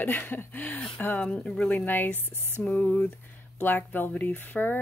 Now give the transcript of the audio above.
Really nice, smooth, black velvety fur.